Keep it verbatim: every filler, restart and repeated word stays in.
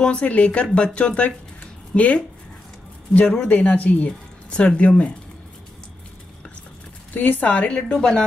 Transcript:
से लेकर बच्चों तक ये ज़रूर देना चाहिए सर्दियों में। तो ये सारे लड्डू बना।